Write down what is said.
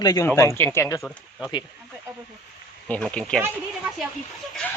เลยยง เอา แต่ มันเก่งๆด้วยสุดเอาพี่ เอาไป นี่มันเก่ง ไอ้นี่เดี๋ยวมาเสียบอีก